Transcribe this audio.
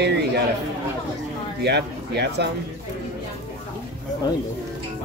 You got something? Kind of.